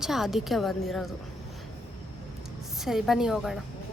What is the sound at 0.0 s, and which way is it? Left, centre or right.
A woman's voice, centre.